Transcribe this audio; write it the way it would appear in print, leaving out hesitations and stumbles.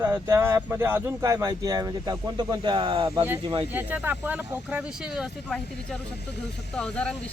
त्या ॲपमध्ये अजून काय माहिती आहे, म्हणजे कोणत्या कोणत्या बाबीची माहिती आहे? याच्यात आपण पोखराविषयी व्यवस्थित माहिती विचारू शकतो, घेऊ शकतो, अवजारांविषयी.